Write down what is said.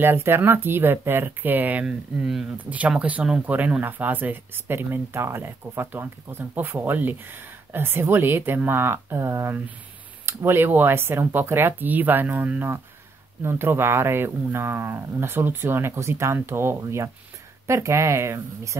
Alternative perché diciamo che sono ancora in una fase sperimentale, ecco, ho fatto anche cose un po' folli, se volete, ma volevo essere un po' creativa e non trovare una soluzione così tanto ovvia, perché mi